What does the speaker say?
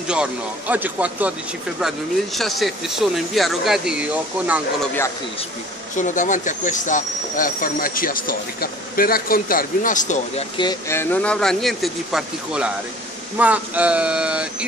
Buongiorno, oggi è 14 febbraio 2017, sono in via Rogadeo con angolo via Crispi. Sono davanti a questa farmacia storica per raccontarvi una storia che non avrà niente di particolare, ma